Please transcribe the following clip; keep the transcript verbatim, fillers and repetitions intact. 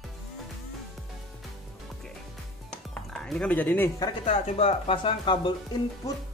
Oke. Nah, ini kan udah jadi nih. Sekarang kita coba pasang kabel input.